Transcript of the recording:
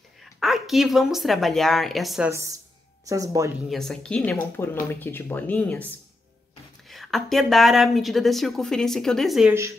Aqui vamos trabalhar essas bolinhas aqui, né? Vamos pôr o nome aqui de bolinhas, até dar a medida da circunferência que eu desejo.